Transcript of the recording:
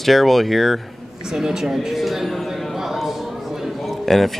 Stairwell here. So no charge. And if